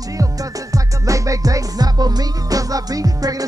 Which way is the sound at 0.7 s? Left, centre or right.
Right.